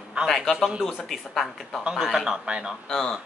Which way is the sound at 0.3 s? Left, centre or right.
Centre.